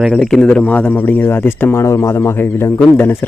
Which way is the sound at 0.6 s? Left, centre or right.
Left.